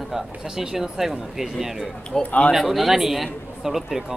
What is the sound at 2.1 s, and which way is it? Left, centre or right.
Speech, centre.